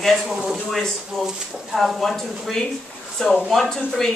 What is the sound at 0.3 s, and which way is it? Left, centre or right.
Speech, centre.